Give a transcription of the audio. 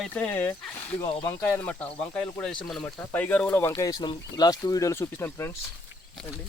అయితే ఇదిగో వంకాయ అనమాట. వంకాయలు కూడా వేసామన్నమాట. పైగరువులో వంకాయ వేసినాం, లాస్ట్ వీడియోలో చూపిస్తాం ఫ్రెండ్స్. అండి.